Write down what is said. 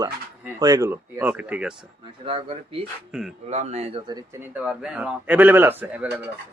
হ্যাঁ। হয়ে গেল। ঠিক আছে। ওকে, ঠিক আছে। 900 টাকা করে পিস। এগুলো আপনি যত ইচ্ছে নিতে পারবেন। অ্যাভেলেবেল আছে। অ্যাভেলেবেল আছে।